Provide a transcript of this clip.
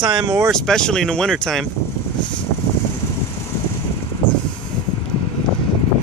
Time or especially in the wintertime.